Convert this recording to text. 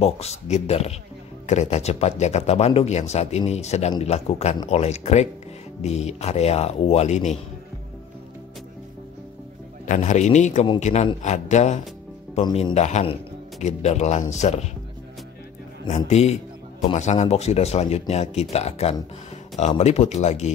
Box girder kereta cepat Jakarta-Bandung yang saat ini sedang dilakukan oleh Krek di area Walini. Dan hari ini kemungkinan ada pemindahan girder Lancer. Nanti pemasangan box girder selanjutnya kita akan meliput lagi.